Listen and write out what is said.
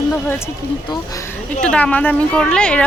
হয়েছে, কিন্তু একটু দামাদামি করলে এরা।